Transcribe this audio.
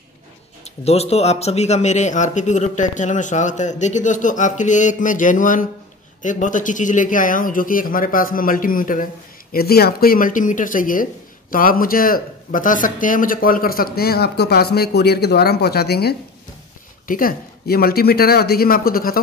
दोस्तों आप सभी का मेरे RPP group take channel में स्वागत है। देखिए दोस्तों, आपके लिए एक मैं जेन्युइन एक बहुत अच्छी चीज़ लेके आया हूँ, जो कि एक हमारे पास में मल्टीमीटर है। यदि आपको ये मल्टीमीटर चाहिए तो आप मुझे बता सकते हैं, मुझे कॉल कर सकते हैं, आपके पास में कोरियर के द्वारा हम पहुंचा देंगे। ठीक है, ये मल्टीमीटर है और देखिए मैं आपको दिखाता हूँ।